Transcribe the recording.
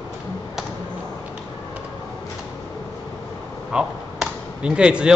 好，您可以直接。